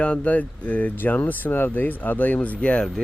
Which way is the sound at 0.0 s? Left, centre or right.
Left.